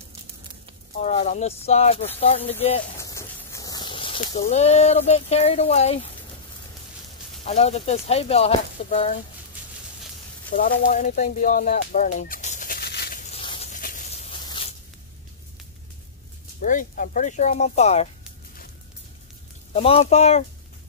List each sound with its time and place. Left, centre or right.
1.0 s speech: left
7.4 s speech: left
10.5 s fowl: left
16.6 s speech: left
19.7 s speech: left